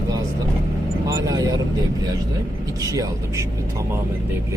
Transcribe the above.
Gazla. Hala yarım debriyajdayım. İkiye aldım şimdi tamamen debriyaj.